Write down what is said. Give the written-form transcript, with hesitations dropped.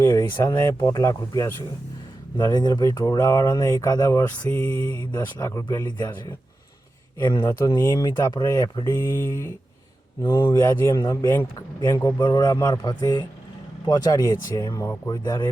વૈસાને 5 લાખ રૂપિયા છે. નરેન્દ્રભાઈ ટોરડાવાળાને એકાદા વર્ષથી 10 લાખ રૂપિયા લીધા છે. એમને તો નિયમિત આપણે એફડીનું વ્યાજ એમને બેંક ઓફ બરોડા મારફતે પહોંચાડીએ છીએ. એમાં કોઈ દાડે.